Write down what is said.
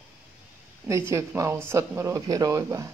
នេះជាខ្មៅសុទ្ធ100%បាទ។